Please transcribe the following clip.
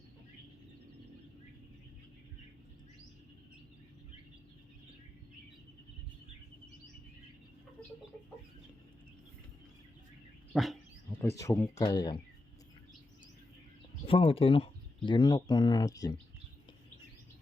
ไป เอาไปชมไก่กั๋น เฝ้าตวยเนาะ เดี๋ยวนกมันมากิ๋น